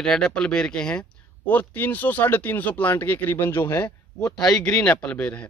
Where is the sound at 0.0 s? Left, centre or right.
Centre; by 3.9 s left.